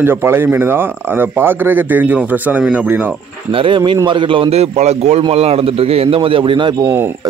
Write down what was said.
கொஞ்சம் பழைய மீன் தான். அதை பார்க்குறதுக்கே தெரிஞ்சிடும் ஃப்ரெஷ்ஷான மீன் அப்படின்னா. நிறைய மீன் மார்க்கெட்டில் வந்து பல கோல்மால்லாம் நடந்துட்டு இருக்கு. எந்த மாதிரி அப்படின்னா இப்போ